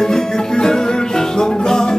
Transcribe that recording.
Götürür.